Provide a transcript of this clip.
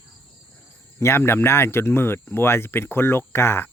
ยามดำนาจนมืด บ่ว่าสิเป็นคนหลกกล้า